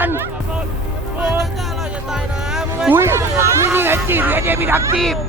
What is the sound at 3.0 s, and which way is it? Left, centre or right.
Vehicle, right.